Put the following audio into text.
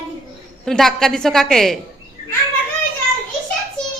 তুমি ধাক্কা দিছো কাকে? আমরা দুইজন এসেছি।